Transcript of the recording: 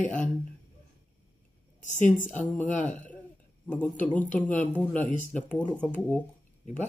Since ang mga maguntol-untol nga bola is 10 ka buok, di ba?